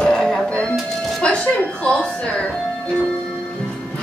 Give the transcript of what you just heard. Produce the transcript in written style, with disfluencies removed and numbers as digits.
That happened. Push him closer.